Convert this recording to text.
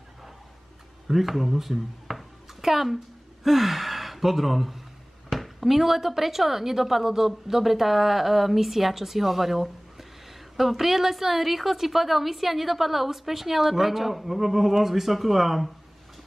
Rýchlo musím. Kam? Pod dron. Minule to prečo nedopadlo dobre tá misia, čo si hovoril? Lebo pri jedle si len rýchlo si povedal, misia nedopadla úspešne, ale prečo? Lebo bol moc vysoko a.